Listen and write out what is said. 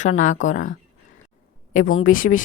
না করা এবং বেশি বেশি।